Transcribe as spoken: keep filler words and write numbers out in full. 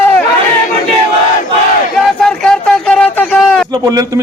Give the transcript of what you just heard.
या सरकारचं करायचं काय? बोललेलं तुम्ही.